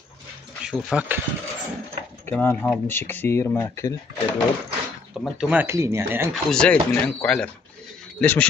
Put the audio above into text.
شوفك كمان هذا مش كثير ماكل يا دوب. طب ما أنتم ماكلين يعني، عندكم زايد من عندكم علف، ليش مش؟